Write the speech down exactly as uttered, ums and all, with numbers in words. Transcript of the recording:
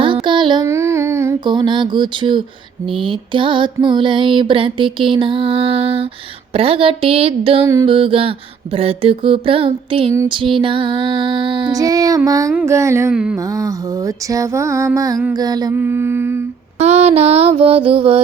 సకలం కొనగుచు నిత్యాత్ములై బ్రతికిన ప్రగటిద్దంబుగా బ్రతుకు ప్రాప్తించిన జయమంగళం మహోత్సవ మంగళం. వధువ.